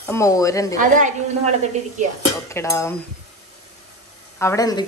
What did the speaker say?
മോരെന്ത്? അത് അരി ഉഴുന്ന് വെള്ളത്തിട്ടിരിക്കുക. ഓക്കേടാ. അവിടെ എന്തൊക്കെ?